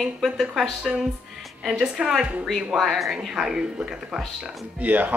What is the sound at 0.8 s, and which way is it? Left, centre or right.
Speech, centre.